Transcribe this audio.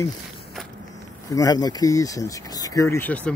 We don't have no keys and security system.